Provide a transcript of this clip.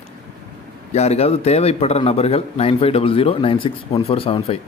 யாருக்காவது தேவைப்படுற நபர்கள் 9500961475.